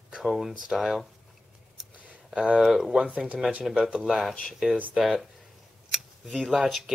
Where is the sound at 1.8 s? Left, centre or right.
Centre.